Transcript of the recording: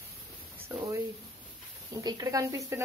So ఇంకా ఇక్కడ కనిపిస్తున్న.